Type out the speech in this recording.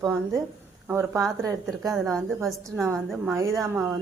இப்போ வந்து ஒரு பாத்திரம் எடுத்திருக்கேன். அதில் வந்து ஃபஸ்ட்டு நான் வந்து மைதா மாவு.